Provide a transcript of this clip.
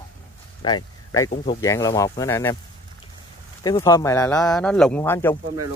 Đây, đây cũng thuộc dạng loại 1 nữa nè anh em. Cái phơm này là nó lùng hả anh Trung?